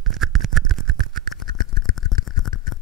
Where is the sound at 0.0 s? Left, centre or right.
Right.